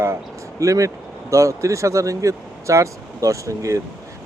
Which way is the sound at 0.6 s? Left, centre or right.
Right.